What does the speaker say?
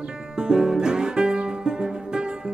(no speech)